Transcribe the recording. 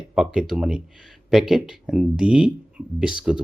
Paketumani packet, di biscuit.